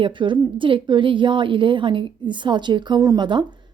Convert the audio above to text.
Yapıyorum. Direkt böyle yağ ile hani salçayı kavurmadan.